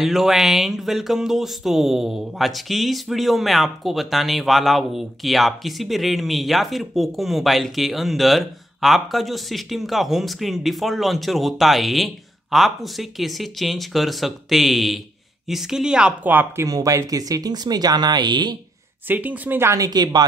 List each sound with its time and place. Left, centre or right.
0.0 s speech: centre
16.6 s speech: right
19.0 s speech: right
19.8 s a woman's voice: right